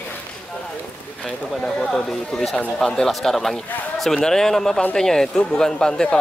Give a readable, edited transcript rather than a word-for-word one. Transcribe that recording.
Nah, itu pada foto di tulisan Pantai Laskar Pelangi. Sebenarnya nama pantainya itu bukan Pantai.